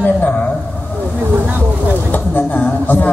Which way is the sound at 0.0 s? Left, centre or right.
Left.